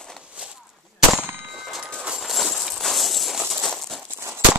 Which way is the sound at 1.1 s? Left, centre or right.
Right.